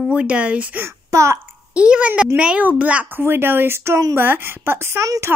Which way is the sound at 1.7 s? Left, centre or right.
Centre.